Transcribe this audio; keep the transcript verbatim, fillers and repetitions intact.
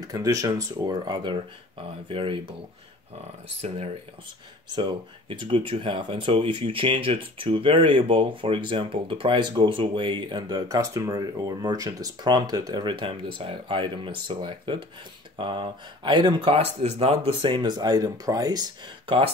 Conditions or other uh, variable uh, scenarios. So it's good to have. And so if you change it to variable, for example, the price goes away and the customer or merchant is prompted every time this item is selected. Uh, item cost is not the same as item price. Cost